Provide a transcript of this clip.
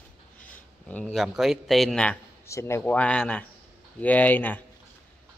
Gồm có Itin nè, Sinequa nè, Ghê nè.